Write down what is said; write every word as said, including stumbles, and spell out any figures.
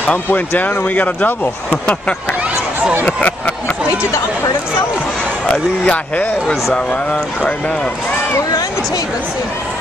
Ump went down and we got a double. Wait, did the ump hurt himself? I think he got hit with something. I don't quite know. Well, we're on the tape. Let's see.